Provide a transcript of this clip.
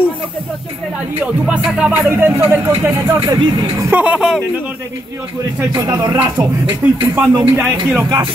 Que yo siempre la lío, tú vas a acabar hoy dentro del contenedor de vidrio. Contenedor de vidrio, tú eres el soldado raso. Estoy flipando, mira el cielo caso.